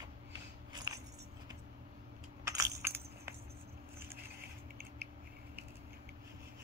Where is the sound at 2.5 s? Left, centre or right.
Centre.